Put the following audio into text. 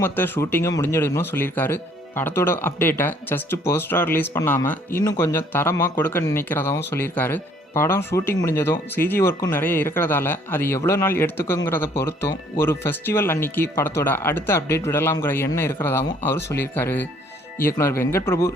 மொத்த ஷூட்டிங்கும் முடிஞ்சிடும்னு சொல்லியிருக்காரு. படத்தோட அப்டேட்டை ஜஸ்ட் போஸ்டராக ரிலீஸ் பண்ணாமல் இன்னும் கொஞ்சம் தரமாக கொடுக்க நினைக்கிறதாகவும் சொல்லியிருக்காரு. படம் ஷூட்டிங் முடிஞ்சதும் சிஜி ஒர்க்கும் நிறைய இருக்கிறதால அது எவ்வளோ நாள் எடுத்துக்கோங்கிறத பொறுத்தும் ஒரு ஃபெஸ்டிவல் அன்னைக்கு படத்தோட அடுத்த அப்டேட் விடலாம்ங்கிற எண்ணம் இருக்கிறதாகவும் அவர் சொல்லியிருக்காரு. இயக்குனர் வெங்கட் பிரபு.